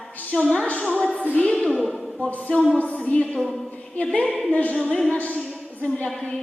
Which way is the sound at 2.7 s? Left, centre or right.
Left.